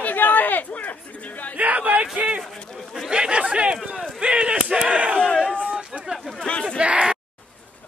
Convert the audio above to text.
You got it! Yeah, Mikey! Finish him! Finish him!